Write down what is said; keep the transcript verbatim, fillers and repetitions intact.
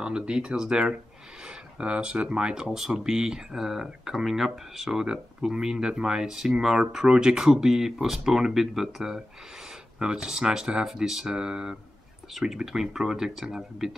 On the details there. Uh, so that might also be uh, coming up. So that will mean that my Sigmar project will be postponed a bit, but uh, no, it's just nice to have this uh, switch between projects and have a bit.